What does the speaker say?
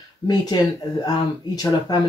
Meeting each other family.